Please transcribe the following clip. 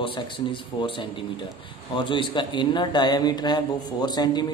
Section is 4 centimetre. और जो इसका इनर डायामीटर है वो 4 सेंटीमीटर।